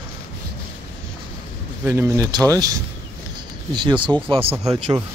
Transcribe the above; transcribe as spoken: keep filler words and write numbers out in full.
Wenn ich mich nicht täusche, ist hier das Hochwasser heute schon.